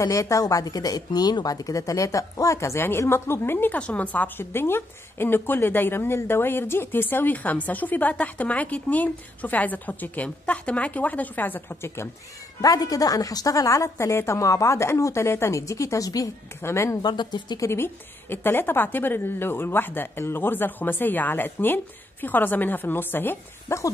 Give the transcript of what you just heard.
3 وبعد كده 2 وبعد كده 3 وهكذا. يعني المطلوب منك عشان ما نصعبش الدنيا ان كل دايرة من الدوائر دي تساوي 5. شوفي بقى تحت معاكي 2، شوفي عايزه تحطي كام، تحت معاكي واحدة، شوفي عايزه تحطي كام. بعد كده أنا هشتغل على الثلاثة مع بعض. انه 3 نديكي تشبيه كمان برضك تفتكري بيه. الثلاثة بعتبر الواحدة الغرزه الخماسيه على 2، في خرزة منها في النص اهي، باخد.